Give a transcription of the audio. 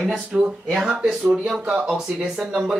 -2। यहाँ पे सोडियम का ऑक्सीडेशन नंबर।